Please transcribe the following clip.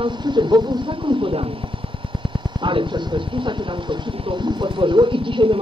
Z przyczyn, bo był zakon podany. Ale przez Chrystusa się nam to wszystko otworzyło i dzisiaj my